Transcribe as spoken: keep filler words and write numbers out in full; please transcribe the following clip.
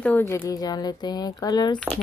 तो चलिए जान लेते हैं। कलर्स।